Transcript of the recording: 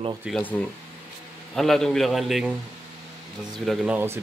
Noch die ganzen Anleitungen wieder reinlegen, dass es wieder genau aussieht.